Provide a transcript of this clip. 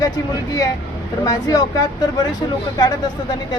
मुलगी आहे, तर माझी औकात तर बरेचसे लोक काढत असतात आणि.